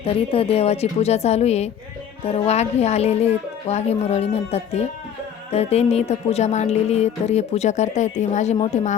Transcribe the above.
तर इथं देवाची पूजा चालू आहे. तर वाघ हे आलेले आहेत, वाघ हे मुरळी म्हणतात ते. तर त्यांनी इथं पूजा मांडलेली आहे. तर हे पूजा करतायत. हे माझे मोठे मामा.